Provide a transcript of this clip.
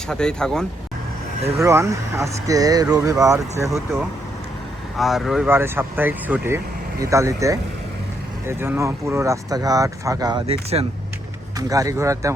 সাথেই থাকুন। এভরিওয়ান, আজকে রবিবার যেহেতু, আর রবিবারে সাপ্তাহিক ছুটি ইতালিতে, এজন্য পুরো রাস্তাঘাট ফাঁকা দেখছেন, গাড়ি ঘোড়ার তেমন।